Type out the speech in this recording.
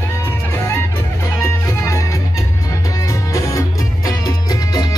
(no speech)